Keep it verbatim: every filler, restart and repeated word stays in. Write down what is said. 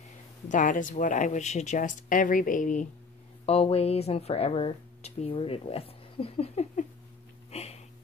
That is what I would suggest every baby always and forever to be rooted with.